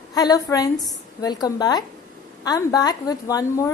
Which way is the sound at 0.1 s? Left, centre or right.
Centre.